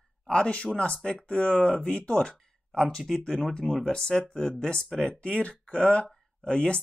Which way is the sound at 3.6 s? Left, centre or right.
Centre.